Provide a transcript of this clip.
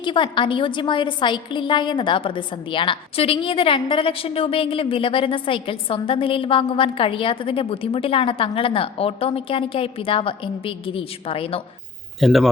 അനുയോജ്യമായൊരു സൈക്കിളില്ല എന്നത് പ്രതിസന്ധിയാണ്. ചുരുങ്ങിയത് 2.5 ലക്ഷം രൂപയെങ്കിലും വില വരുന്ന സൈക്കിൾ സ്വന്തം നിലയിൽ വാങ്ങുവാൻ കഴിയാത്തതിന്റെ ബുദ്ധിമുട്ടിലാണ് തങ്ങളെന്ന് ഓട്ടോ മെക്കാനിക്കായ പിതാവ് NP Girish പറയുന്നു. എന്റെ.